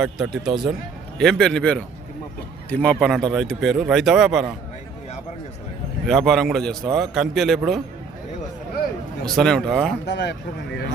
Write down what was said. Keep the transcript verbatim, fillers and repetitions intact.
Thirty thousand. ఏం పేరు నీ పేరు? తిమ్మప్ప అని అంటారు రైతు పేరు. రైతా వ్యాపారం? వ్యాపారం కూడా చేస్తావా? కనిపించలే ఎప్పుడు? వస్తూనే ఉంటావా?